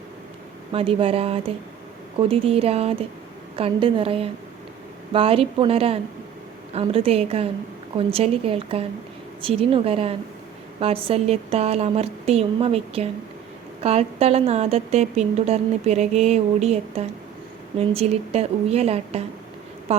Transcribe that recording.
മതിവരാതെ കൊതിതീരാതെ കണ്ടു നിറയാൻ, വാരിപ്പുണരാൻ, അമൃതേകാൻ, കൊഞ്ചലി കേൾക്കാൻ, ചിരിനുകരാൻ, വാത്സല്യത്താൽ അമർത്തിയുമ്മ വയ്ക്കാൻ, കാൽത്തളനാദത്തെ പിന്തുടർന്ന് പിറകെ ഓടിയെത്താൻ, നെഞ്ചിലിട്ട് ഊയലാട്ടാൻ.